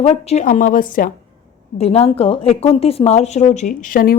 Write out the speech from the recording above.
शेवटची अमावस्या दिनांक 29 मार्च रोजी शनिवार.